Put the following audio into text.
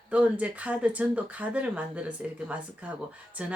또 이제 카드, 전도 카드를 만들어서 이렇게 마스크하고 전화.